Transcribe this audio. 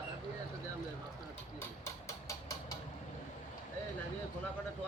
এই নামিয়ে খোলা কাটা।